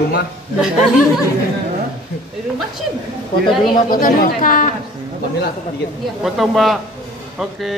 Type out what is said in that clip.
Rumah. Dari tadi. Dari rumah Cin. Foto dulu, Mbak, foto dulu, Kak. Mbak Mila, dikit. Foto, Mbak. Oke.